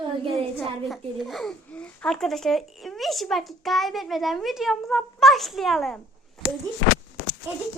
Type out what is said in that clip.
Arkadaşlar, beklerim. Arkadaşlar, hiç vakit kaybetmeden videomuza başlayalım. Edit. Edit.